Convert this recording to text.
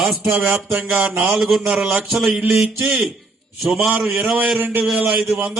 రాష్ట్ర వ్యాప్తంగా 4.5 లక్షల ఇళ్లు ఇచ్చి సుమారు 22,500.